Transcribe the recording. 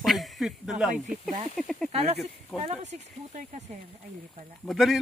5 feet na lang. 5 feet ba? Kala ko 6 footer ka, sir. Ay, hindi pala. Madali.